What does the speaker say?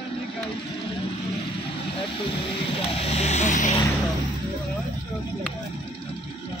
Apple.